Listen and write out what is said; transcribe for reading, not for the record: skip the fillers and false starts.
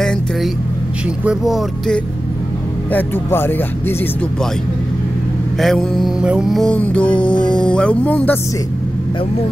Bentley, 5 porte. È Dubai, raga, this is Dubai. È un mondo a sé, è un mondo.